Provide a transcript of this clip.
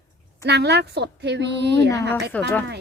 นางลากสดเทวี โอ้ยนาง นะคะ ลากสด ไปป้าย